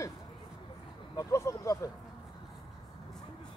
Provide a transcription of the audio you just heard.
On a trois fois comme ça fait.